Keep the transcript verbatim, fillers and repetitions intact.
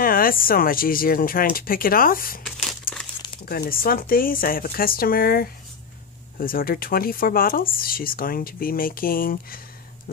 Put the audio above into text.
Yeah, that's so much easier than trying to pick it off. I'm going to slump these. I have a customer who's ordered twenty-four bottles. She's going to be making